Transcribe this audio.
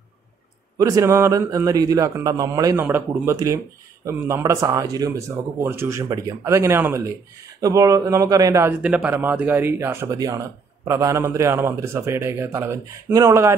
ഒരു സിനിമാ നടൻ എന്ന രീതിയിലാക്കേണ്ട, നമ്മളെയും നമ്മുടെ കുടുംബത്തിലെയും നമ്മുടെ സാഹചര്യവും വെച്ച് നമുക്ക് കോൺസ്റ്റിറ്റ്യൂഷൻ പഠിക്കാം. അതെങ്ങനെയാണെന്നല്ലേ? ഇപ്പോൾ നമുക്കറിയാം, രാജ്യത്തിന്റെ പരമാധികാരി രാഷ്ട്രപതിയാണ്, പ്രധാനമന്ത്രിയാണ് മന്ത്രിസഭയുടെയൊക്കെ തലവൻ. ഇങ്ങനെയുള്ള.